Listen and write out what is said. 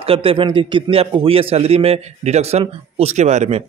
करते हैं फ्रेंड कि कितनी आपको हुई है सैलरी में डिडक्शन उसके बारे में।